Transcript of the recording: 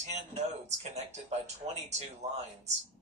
10 nodes connected by 22 lines.